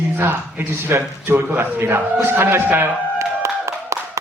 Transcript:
인사해 주시면 좋을 것 같습니다. 혹시 가능하실까요?